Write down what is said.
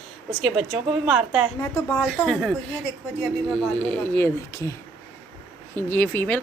उसके बच्चों को भी मारता है। मैं तो बालता हूँ उनको। ये देखो जी, अभी मैं बालूंगा। ये देखें, ये फीमेल।